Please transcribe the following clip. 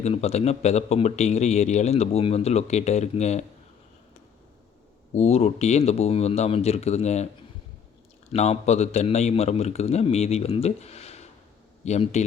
இருக்குன்னு பார்த்தீங்கன்னா பெதப்பம்பட்டிங்கிற ஏரியாவில் இந்த பூமி வந்து லொக்கேட் ஆகிருக்குங்க. ஊர் ஒட்டியே இந்த பூமி வந்து அமைஞ்சிருக்குதுங்க. 40 தென்னை மரம் இருக்குதுங்க. மீதி வந்து எம்டி.